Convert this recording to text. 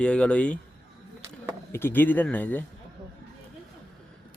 দিয়ে গেল। এই কি ঘি দিলেন না? এই যে।